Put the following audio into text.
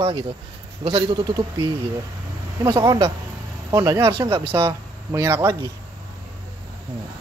Gitu. Nggak usah ditutup-tutupi gitu. Ini masuk Honda. Hondanya harusnya nggak bisa mengelak lagi.